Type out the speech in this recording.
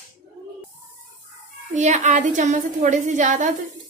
यह आधी चम्मच से थोड़ी सी ज़्यादा।